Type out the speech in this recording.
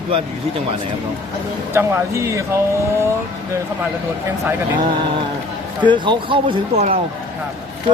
ว่าอยู่ที่จังหวะไหนครับน้อง จังหวะที่เขาเดินเข้ามาแล้วโดนแข้งซ้ายกระเด็น คือเขาเข้ามาถึงตัวเรา ครับ